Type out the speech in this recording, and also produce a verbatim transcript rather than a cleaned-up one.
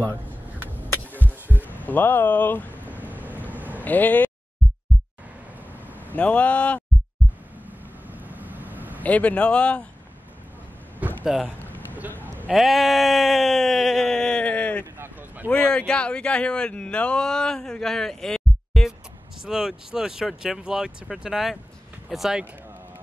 Vlog. Hello. Hey. Noah. Abe and Noah. What the? Hey. We are got we got here with Noah. We got here with Abe. Just a little, just a little short gym vlog for tonight. It's like.